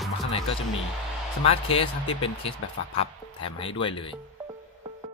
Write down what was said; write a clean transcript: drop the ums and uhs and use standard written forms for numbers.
มาข้างในก็จะมี Smart Case ครับที่เป็นเคสแบบฝาพับแถมมาให้ด้วยเลย